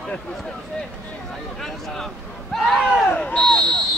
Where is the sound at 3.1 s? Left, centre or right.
Centre.